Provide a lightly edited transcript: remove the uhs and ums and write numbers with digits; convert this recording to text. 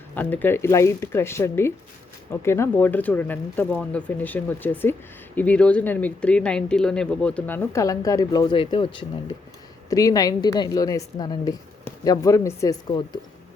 అందుకే light crush అండి, ఓకేనా? బోర్డర్ చూడండి ఎంత బాగుందో ఫినిషింగ్ వచ్చేసి. ఇవి ఈరోజు నేను మీకు 390లోనే ఇవ్వబోతున్నాను. కలంకారీ బ్లౌజ్ అయితే వచ్చిందండి. 399లోనే ఇస్తున్నానండి, ఎవ్వరు మిస్ చేసుకోవద్దు.